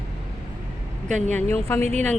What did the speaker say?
Ganyan, yung family ng